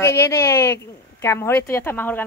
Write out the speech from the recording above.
Que viene, que a lo mejor esto ya está más organizado.